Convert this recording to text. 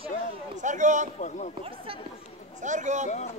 Саргон! Саргон!